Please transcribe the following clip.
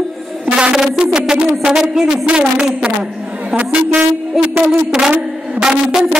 Y los franceses querían saber qué decía la letra. Así que esta letra, Vanitán.